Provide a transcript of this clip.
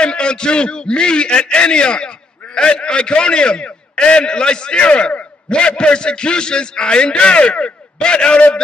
Unto me at Antioch, at Iconium, and Lystra, what persecutions I endured. But out of